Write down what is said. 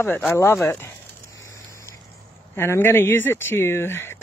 Love it. I love it. And I'm going to use it to